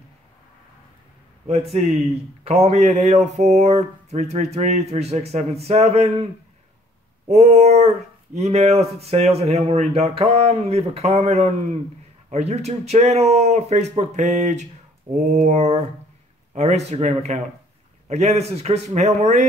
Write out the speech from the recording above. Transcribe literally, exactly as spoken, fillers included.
Let's see, call me at eight oh four, three three three, three six seven seven or email us at sales at hale marine dot com. Leave a comment on our YouTube channel, Facebook page, or our Instagram account. Again, this is Chris from Hale Marine.